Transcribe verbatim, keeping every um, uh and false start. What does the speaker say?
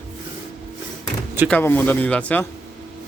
Ciekawa modernizacja.